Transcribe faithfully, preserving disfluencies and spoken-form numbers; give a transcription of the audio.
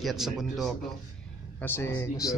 Akyat sa bundok kasi gusto.